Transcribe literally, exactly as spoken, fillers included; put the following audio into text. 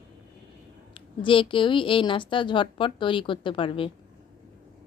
যে কেউই এই নাস্তা ঝটপট তৈরি করতে পারবে।